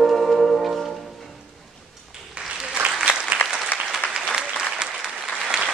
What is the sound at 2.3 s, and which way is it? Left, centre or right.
Applause, right.